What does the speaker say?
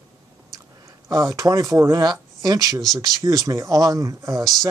24 inches, excuse me, on